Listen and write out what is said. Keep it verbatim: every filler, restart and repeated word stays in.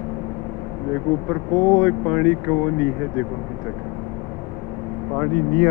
देखो ऊपर कोई पानी का वो नहीं है, देखो अभी तक पानी नहीं।